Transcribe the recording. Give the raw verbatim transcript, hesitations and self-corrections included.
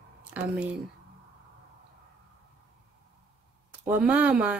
Amen. Wamama.